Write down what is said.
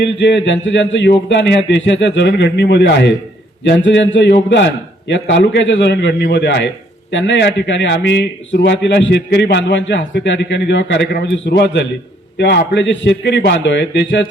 जे ज्यांचं ज्यांचं योगदान ह्या देशाच्या जडणघडणीमध्ये आहे, ज्यांचं ज्यांचं योगदान या तालुक्याच्या जडणघडणीमध्ये आहे, त्यांना या ठिकाणी आम्ही सुरुवातीला शेतकरी बांधवांच्या हस्ते त्या ठिकाणी जेव्हा कार्यक्रमाची सुरुवात झाली तेव्हा आपले जे शेतकरी बांधव आहेत देशाचे.